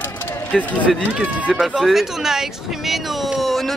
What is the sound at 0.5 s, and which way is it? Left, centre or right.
Speech, centre.